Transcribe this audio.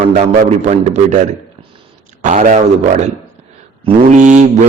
தாம்பா அப்படி பண்ணிட்டு போயிட்டாரு. ஆறாவது பாடல். மூலி.